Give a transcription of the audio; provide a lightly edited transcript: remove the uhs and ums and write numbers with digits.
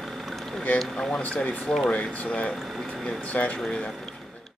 Again, I want a steady flow rate so that we can get it saturated after a few minutes.